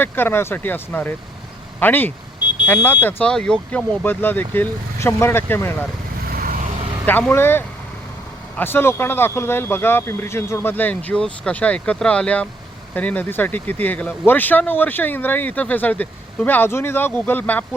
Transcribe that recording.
करण्यासाठी असणार आहेत आणि ह्यांना त्याचा योग्य मोबदला देखील 100% मिळणार आहे. त्यामुळे असं लोकांना दाखवलं जाईल, बघा पिंपरी चिंचवडमधल्या NGOs कशा एकत्र आल्या, त्यांनी नदीसाठी किती हे केलं. वर्षानुवर्ष इंद्रायणी इथं फेसाळते. तुम्ही अजूनही जा गुगल मॅप.